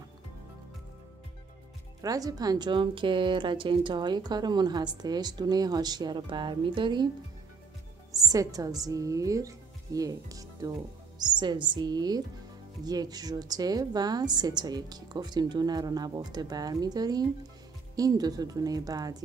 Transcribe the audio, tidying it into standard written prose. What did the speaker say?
رج پنجم که رج انتهای کارمون هستش، دونه حاشیه رو بر می‌داریم، 3 تا زیر، 1 2 3 زیر، یک ژوته و 3 تا یکی. گفتیم دونه رو نبافته بر می‌داریم. این دو تا دونه بعدی.